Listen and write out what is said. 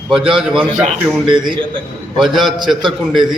బజాజ్ 150 ఉండేది, బజాజ్ చేతక్ ఉండేది.